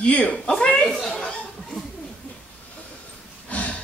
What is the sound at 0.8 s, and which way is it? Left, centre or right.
Speech, centre.